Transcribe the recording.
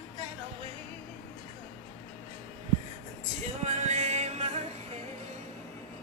That I wake up until I lay my head.